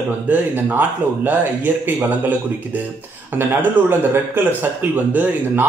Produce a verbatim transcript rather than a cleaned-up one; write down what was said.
வந்து இந்த நாட்டில் உள்ள இயற்கை வளங்களை குறிக்குது. அந்த நடுவில் உள்ள அந்த red colour circle வந்து இந்த.